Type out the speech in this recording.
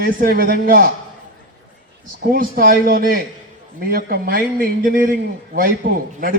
చేసే విధంగా స్కూల్ స్థాయిలోనే మీ యొక్క మైండ్ని ఇంజనీరింగ్ వైపు నడిపి.